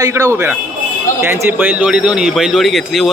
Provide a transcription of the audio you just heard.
इकडे उभे राहा. त्यांची बैलजोडी देऊन ही बैलजोडी घेतली.